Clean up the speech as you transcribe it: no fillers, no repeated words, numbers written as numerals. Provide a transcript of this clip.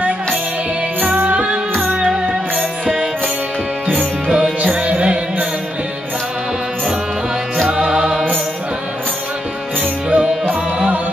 तिम्रो चरण।